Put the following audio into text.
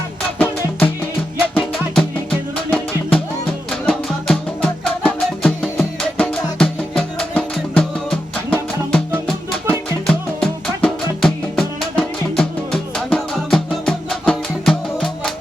పక్కకు నెట్టి ఎట్టి చాకిరీకెదురు నిలిచిండు. కులం మతం పక్కన పెట్టి ఎట్టి చాకిరీకెదురు నిలిచిండు. సంఘ బలముతో ముందు కురికిండు, పట్టుబట్టి దొరల దరిమిండు. సంఘ బలముతో ముందు కురికిండు.